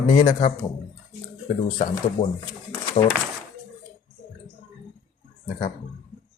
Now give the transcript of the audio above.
นี้นะครับผม ไปดู 3 ตัวบนโต๊ด นะครับผม